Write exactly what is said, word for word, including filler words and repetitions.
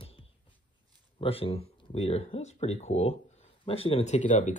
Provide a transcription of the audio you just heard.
Rushing leader. That's pretty cool. I'm actually gonna take it out because